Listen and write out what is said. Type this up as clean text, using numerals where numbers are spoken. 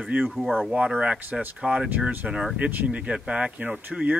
Of you who are water access cottagers and are itching to get back, you know, 2 years.